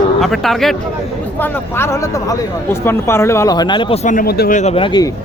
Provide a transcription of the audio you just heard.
আপনার টার্গেট? 55 পার হলে তো ভালোই হয়। 55 পার হলে ভালো হয়, নাহলে 55-এর মধ্যে হয়ে যাবে নাকি?